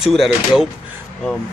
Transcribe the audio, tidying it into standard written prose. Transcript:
Two that are dope.